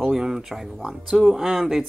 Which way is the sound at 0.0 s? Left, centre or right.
Centre.